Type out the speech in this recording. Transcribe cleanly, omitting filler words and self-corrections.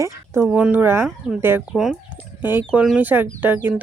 তো বন্ধুরা দেখো, এই কলমি শাকটা কিন্তু।